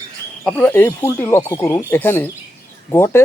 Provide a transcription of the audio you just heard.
আপনারা এই ফুলটি লক্ষ্য করুন, এখানে ঘটে।